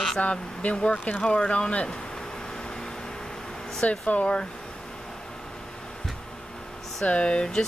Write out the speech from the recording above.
I've been working hard on it so far. So just